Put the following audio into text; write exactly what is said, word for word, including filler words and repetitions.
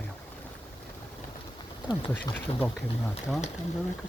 Tam coś jeszcze bokiem lata, tam daleko.